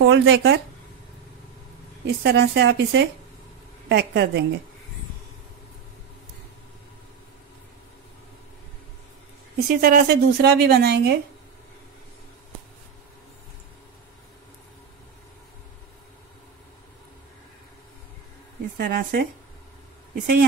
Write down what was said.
Fold देकर इस तरह से आप इसे पैक कर देंगे। इसी तरह से दूसरा भी बनाएंगे। इस तरह से इसे।